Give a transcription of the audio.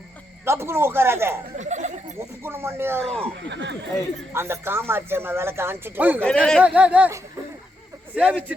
டப்புக்குன்னு உட்காராத, உப்புக்குன்னு மணி நேரம் அந்த காமாட்சி அம்மா விளக்க அனுப்பிச்சிட்டு உட்காரு. டேய், டேய், டேய். சேவிச்சு.